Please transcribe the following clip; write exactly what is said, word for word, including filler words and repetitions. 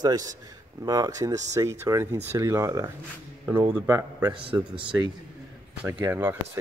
Those marks in the seat or anything silly like that. And all the backrests of the seat. Again, like I said,